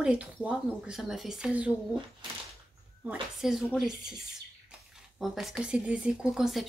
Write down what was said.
Les 3, donc ça m'a fait 16 euros. Ouais, 16 euros les 6. Bon, parce que c'est des éco-conceptions.